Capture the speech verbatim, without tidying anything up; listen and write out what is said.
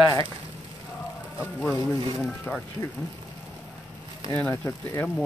Back of where we were gonna start shooting, and I took the M